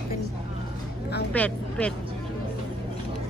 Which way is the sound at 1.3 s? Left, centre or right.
Centre.